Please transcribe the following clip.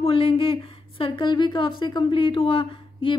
बोलेंगे। सर्कल भी कर्व से कंप्लीट हुआ, ये।